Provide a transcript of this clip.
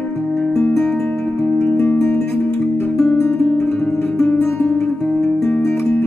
(no speech)